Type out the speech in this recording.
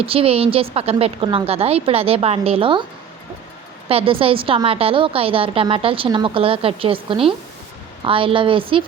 మిర్చి వేయించేసి పక్కన పెట్టుకున్నాం కదా. ఇప్పుడు అదే బాండీలో పెద్ద సైజు టమాటాలు ఒక 5-6 టమాటాలు చిన్న ముక్కలుగా కట్ చేసుకుని ఆయిల్లో వేసి.